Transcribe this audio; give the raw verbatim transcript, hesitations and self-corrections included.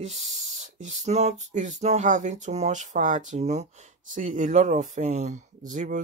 It's it's not it's not having too much fat, you know. See a lot of um, zero.